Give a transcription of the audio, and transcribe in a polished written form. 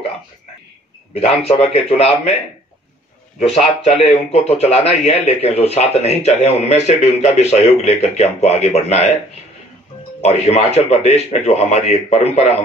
काम करना है। विधानसभा के चुनाव में जो साथ चले उनको तो चलाना ही है, लेकिन जो साथ नहीं चले उनमें से भी उनका भी सहयोग लेकर के हमको आगे बढ़ना है। और हिमाचल प्रदेश में जो हमारी एक परंपरा।